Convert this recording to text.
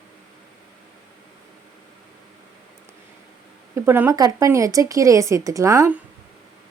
இப்போ நம்ம கட் பண்ணி வச்ச கீரையை சேர்த்துக்கலாம்.